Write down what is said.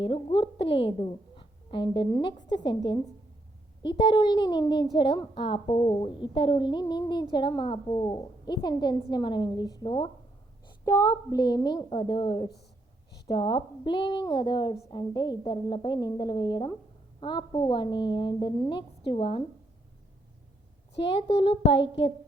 గుర్తులేదు. And next sentence, ఇతరుల్ని నిందించడం ఆపు. ఇతరుల్ని నిందించడం ఆపు. ఈ సెంటెన్స్ని మనం ఇంగ్లీష్లో "Stop blaming others." Stop blaming others అంటే ఇతరులపై నిందలు వేయడం ఆపు అని. And next one, చేతులు పైకెత్తు.